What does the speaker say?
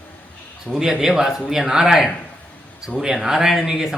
Suryadeva Suryanarayana, ಸೂರ್ಯನಾರಾಯಣನಿಗೆ.